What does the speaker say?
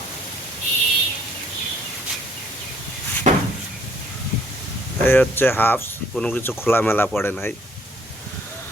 এই হচ্ছে হাফস, কোনো কিছু খোলামেলা পড়ে নাই।